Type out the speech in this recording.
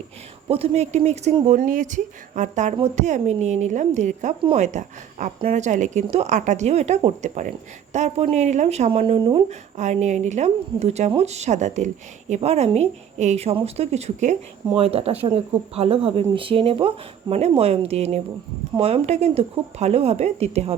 প্রথমে একটি mixing bowl নিয়েছি আর তার মধ্যে আমি নিয়ে নিলাম 1.5 কাপ ময়দা। আপনারা চাইলে কিন্তু আটা দিয়েও এটা করতে পারেন। তারপর নিয়ে নিলাম সামান্য নুন আর নিয়ে নিলাম 2 চামচ সাদা তেল। এবার আমি এই সমস্ত কিছুকে ময়দাটার সঙ্গে খুব ভালোভাবে মিশিয়ে নেব, মানে ময়ম দিয়ে নেব। ময়মটা কিন্তু খুব ভালোভাবে দিতে হবে।